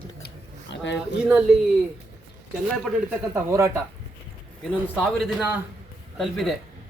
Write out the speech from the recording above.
ಈನಲ್ಲಿ ಚನ್ನರಾಯಪಟ್ಟಣ ನಡೀತಕ್ಕಂಥ ಹೋರಾಟ ಇನ್ನೊಂದು 1000 ದಿನ ತಲುಪಿದೆ.